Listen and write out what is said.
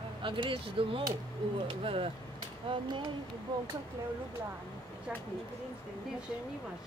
A greš domov? Ne, bom kar tule v Ljubljani. Čakaj, ti še nimaš.